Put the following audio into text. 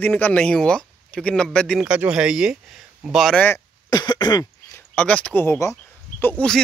दिन का नहीं हुआ, क्योंकि 90 दिन का जो है ये 12 अगस्त को होगा, तो उस।